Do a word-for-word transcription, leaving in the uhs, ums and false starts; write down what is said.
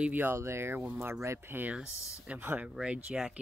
Leave y'all there with my red pants and my red jacket.